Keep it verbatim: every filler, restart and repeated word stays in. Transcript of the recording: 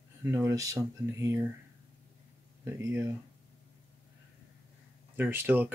Notice something here. But yeah, there's still a